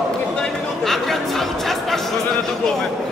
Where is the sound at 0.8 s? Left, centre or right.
Centre.